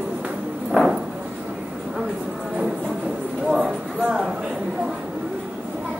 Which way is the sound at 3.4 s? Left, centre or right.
Centre.